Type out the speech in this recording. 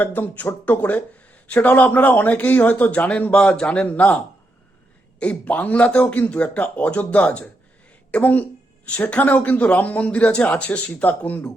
একদম ছোট্ট করে, সেটা হলো আপনারা অনেকেই হয়তো জানেন বা জানেন না, এই বাংলাতেও কিন্তু একটা অযোধ্যা আছে এবং সেখানেও কিন্তু রাম মন্দির আছে, আছে সীতাকুণ্ড।